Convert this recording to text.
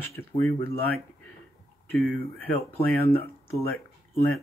If we would like to help plan the Lent.